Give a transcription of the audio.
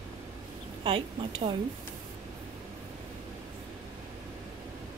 Ate my toe.